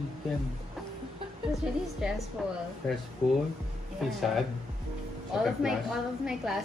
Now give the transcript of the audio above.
Then, It was really stressful. Stressful. Feel sad. All of my Second class. All of my.